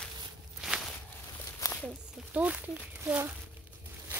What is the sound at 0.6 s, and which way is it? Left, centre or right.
Walk, centre.